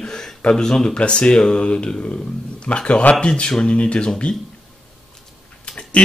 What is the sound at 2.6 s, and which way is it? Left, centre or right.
Speech, left.